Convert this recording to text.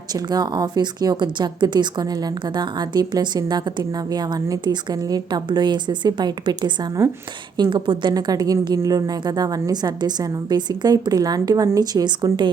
యాక్చువల్గా ఆఫీస్కి ఒక జగ్ తీసుకొని వెళ్ళాను కదా, అది ప్లస్ ఇందాక తిన్నవి అవన్నీ తీసుకెళ్ళి టబ్లో వేసేసి బయట పెట్టేశాను. ఇంకా పొద్దున్న కడిగిన గిన్నెలు ఉన్నాయి కదా, అవన్నీ సర్దేశాను. బేసిక్గా ఇప్పుడు ఇలాంటివన్నీ చేసుకుంటే.